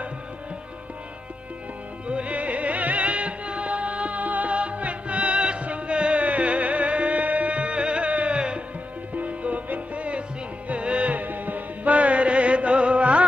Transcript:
Guru Gobind Singh, Gobind Singh. बर।